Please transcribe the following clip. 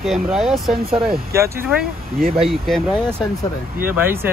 Camera या sensor है? क्या चीज भाई? ये भाई कैमरा या सेंसर है? ये भाई।